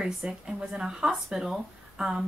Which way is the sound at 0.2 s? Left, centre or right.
Centre.